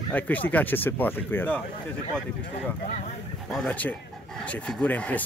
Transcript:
Ai câștigat ce se poate cu el. Da, ce se poate câștiga. Mă, dar ce figură impresionantă.